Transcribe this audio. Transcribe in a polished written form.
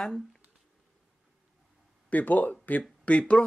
ពីព្រោះ